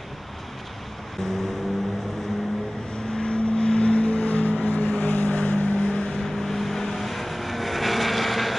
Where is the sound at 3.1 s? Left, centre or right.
Left.